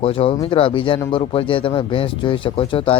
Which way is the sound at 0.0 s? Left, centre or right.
Left.